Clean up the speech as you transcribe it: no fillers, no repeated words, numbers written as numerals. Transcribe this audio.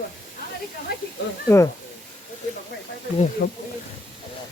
เออ นี่ครับ